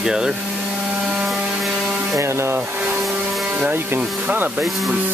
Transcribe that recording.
Together, and now you can kind of basically